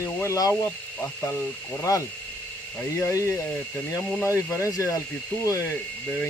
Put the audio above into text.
Llevó el agua hasta el corral. Ahí teníamos una diferencia de altitud de